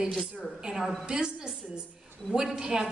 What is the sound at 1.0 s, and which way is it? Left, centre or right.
A woman's voice, right.